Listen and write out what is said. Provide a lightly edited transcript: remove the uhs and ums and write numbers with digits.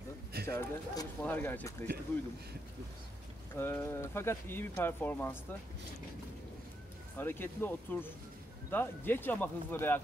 İçeride konuşmalar gerçekleşti, duydum. Fakat iyi bir performanstı. Hareketli oturda geç ama hızlı reaksiyon.